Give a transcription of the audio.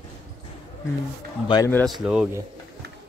Mobile मेरा slow हो गया।